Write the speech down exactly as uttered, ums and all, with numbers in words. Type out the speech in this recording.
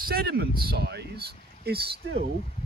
Sediment size is still